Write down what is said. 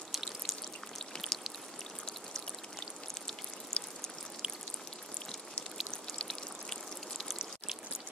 (no speech)